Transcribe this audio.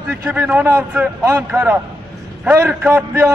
2016 Ankara. Her katliam.